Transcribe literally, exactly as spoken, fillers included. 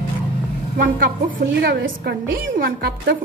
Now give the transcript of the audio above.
One cup ఫుల్గా వేసుకోండి. One కప్తో.